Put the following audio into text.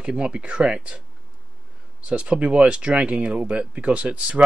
It might be cracked, so that's probably why it's dragging a little bit, because it's